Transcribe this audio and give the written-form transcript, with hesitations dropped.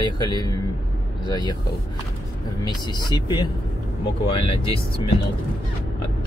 Заехал в Миссисипи, буквально 10 минут от.